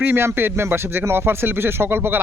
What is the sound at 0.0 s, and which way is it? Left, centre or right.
Speech, right.